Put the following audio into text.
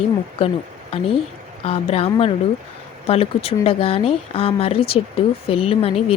మొక్కను అని ఆ బ్రాహ్మణుడు పలుకుచుండగానే ఆ మర్రిచెట్టు ఫెళ్ళుమని.